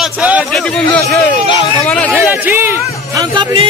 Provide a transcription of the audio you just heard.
জ্যোতি বন্ধু আছে, সমান আছে। Thums up.